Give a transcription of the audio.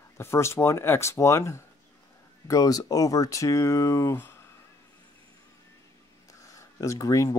The first one, X1, goes over to this green.